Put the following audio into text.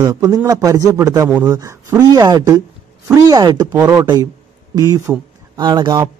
അപ്പോൾ നിങ്ങളെ പരിചയപ്പെടുത്താൻ പോകുന്നത് ഫ്രീ ആയിട്ട് പൊറോട്ടയും ബീഫും ആണൊക്കെ.